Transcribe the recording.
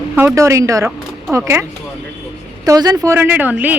Outdoor, indoor, okay. 1400 only.